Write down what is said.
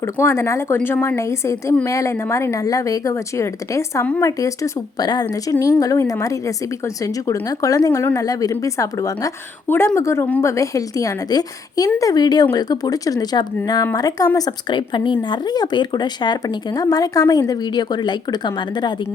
கொடுக்கும். அதனால் கொஞ்சமாக நெய் சேர்த்து மேலே இந்த மாதிரி நல்லா வேக வச்சு எடுத்துகிட்டேன். செம்ம டேஸ்ட்டு சூப்பராக இருந்துச்சு. நீங்களும் இந்த மாதிரி ரெசிபி கொஞ்சம் செஞ்சு கொடுங்க. குழந்தைங்களும் நல்லா விரும்பி சாப்பிடுவாங்க. உடம்புக்கு ரொம்பவே ஹெல்த்தியானது. இந்த வீடியோ உங்களுக்கு பிடிச்சிருந்துச்சு அப்படின்னா மறக்காமல் சப்ஸ்கிரைப் பண்ணி நிறைய பேர் கூட ஷேர் பண்ணிக்கோங்க. மறக்காமல் இந்த வீடியோக்கு ஒரு லைக் கொடுக்க மறந்துடாதீங்க.